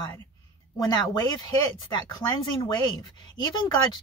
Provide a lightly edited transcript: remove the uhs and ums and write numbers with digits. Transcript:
When that wave hits, that cleansing wave, even God